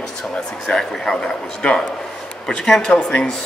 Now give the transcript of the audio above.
Tell us exactly how that was done. But you can tell things.